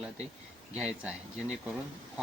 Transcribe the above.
ते घ्यायचं आहे, जेणेकरून.